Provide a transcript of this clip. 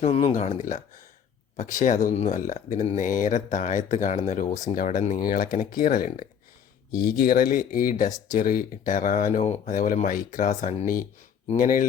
ഒന്നും കാണുന്നില്ല. പക്ഷേ അതൊന്നുമല്ല, ഇതിന് നേരെ താഴത്ത് കാണുന്ന ഒരു ഓസിന്റെ അവിടെ നീളക്കനെ കീറലുണ്ട്. ഈ കീറൽ ഈ ഡസ്റ്റർ, ടെറാനോ, അതേപോലെ മൈക്ര, സണ്ണി ഇങ്ങനെയുള്ള.